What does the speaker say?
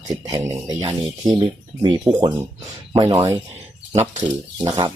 สิทธิ์แห่งหนึ่งในย่านนี้ที่มีผู้คนไม่น้อย นับถือนะครับ